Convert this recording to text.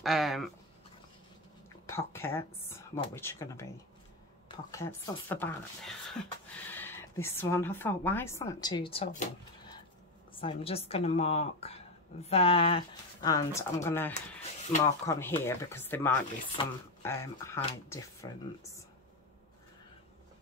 pockets, well, which are going to be pockets. That's the back. This one, I thought, why is that too tall? So I'm just going to mark there, and I'm going to mark on here because there might be some height difference.